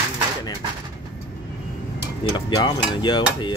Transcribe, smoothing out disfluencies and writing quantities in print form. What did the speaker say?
Lấy cho anh em. Như lọc gió mình dơ quá thì.